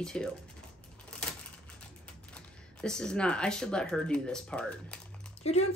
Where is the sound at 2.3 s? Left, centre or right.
Centre.